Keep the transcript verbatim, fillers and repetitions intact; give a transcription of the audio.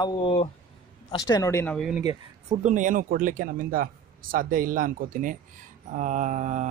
ನಾವು ಅಷ್ಟೇ ನೋಡಿ, ನಾವು ಇವನಿಗೆ ಫುಡ್ಡನ್ನು ಏನೂ ಕೊಡಲಿಕ್ಕೆ ನಮ್ಮಿಂದ ಸಾಧ್ಯ ಇಲ್ಲ ಅನ್ಕೋತೀನಿ.